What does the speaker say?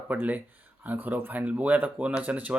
पडले आणि खरं फायनल बघूया आता कोणाच्या नशिबात.